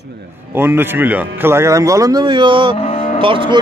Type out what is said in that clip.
13 million. Kilogrammga olindimi yo tortib?